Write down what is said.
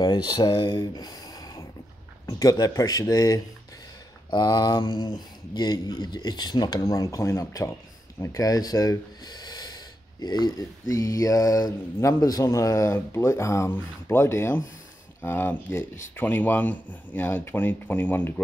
Okay, so got that pressure there. Yeah, it's just not going to run clean up top. Okay, so the numbers on the blowdown, yeah, it's 21, you know, 20, 21 degrees.